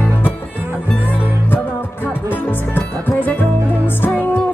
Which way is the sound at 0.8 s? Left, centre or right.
Left.